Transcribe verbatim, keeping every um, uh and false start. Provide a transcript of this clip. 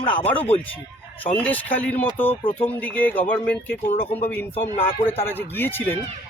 আমরা আবারও বলছি, সন্দেশখালির মতো প্রথম দিকে গভর্নমেন্টকে কোনো রকমভাবে ইনফর্ম না করে তারা যে গিয়েছিলেন।